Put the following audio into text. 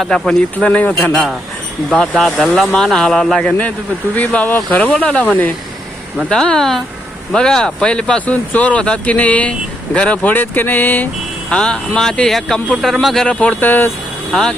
आता पण इथलं नाही होतं ना. दा धल्ला मान हलावा लागेल नाही. तुम्ही बाबा खरं बोलायला म्हणे. म्हणता हा, बघा पहिलेपासून चोर होतात की नाही, घरं फोडेत की नाही. हा, मग ते ह्या कम्प्युटर मग घरं फोडतस. हा.